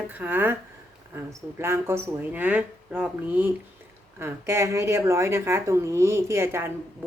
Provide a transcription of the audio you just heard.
นะคะ สูตรล่างก็สวยนะ รอบนี้ แก้ให้เรียบร้อยนะคะ ตรงนี้ที่อาจารย์